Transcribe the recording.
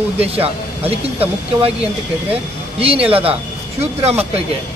ಉದ್ದೇಶ. ಅದಕ್ಕಿಂತ ಮುಖ್ಯವಾಗಿ ಅಂತ ಕೇಳಿದ್ರೆ, ಈ ನೆಲದ ಶೂದ್ರ ಮಕ್ಕಳಿಗೆ.